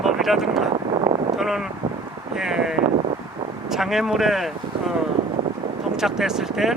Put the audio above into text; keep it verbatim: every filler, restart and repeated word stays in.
법이라든가 또는 예, 장애물에 그 봉착됐을 때.